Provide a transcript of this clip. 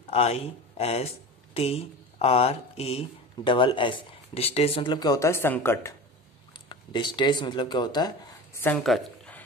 DISTRESS, distress मतलब क्या होता है? संकट। डिस्ट्रेस मतलब क्या होता है? संकट।